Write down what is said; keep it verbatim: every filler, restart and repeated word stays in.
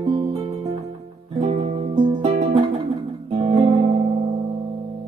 (no speech)